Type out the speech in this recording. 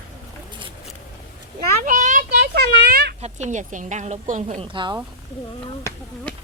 น้าเพชรเจ๊ชนะ ทับทิมอย่าเสียงดังรบกวนคนอื่นเขา แล้ว